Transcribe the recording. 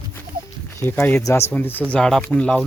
हे काय, हे जास्वंदीचं झाड आपण लावलं.